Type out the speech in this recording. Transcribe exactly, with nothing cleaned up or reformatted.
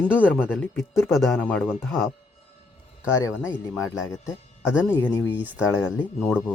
ಹಿಂದೂ ಧರ್ಮದಲ್ಲಿ ಪಿತೃಪ್ರದಾನ ಮಾಡುವಂತಹ ಕಾರ್ಯವನ್ನು ಇಲ್ಲಿ ಮಾಡಲಾಗುತ್ತೆ. ಅದನ್ನು ಈಗ ನೀವು ಈ ಸ್ಥಳದಲ್ಲಿ ನೋಡಬಹುದು.